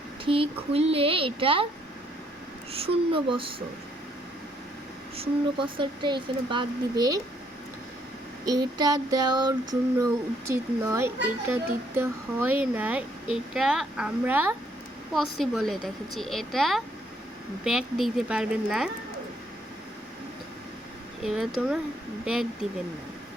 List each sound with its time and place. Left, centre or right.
0.3 s speech: right
2.7 s speech: right
5.1 s speech: right
8.4 s a child's voice: centre
21.2 s speech: centre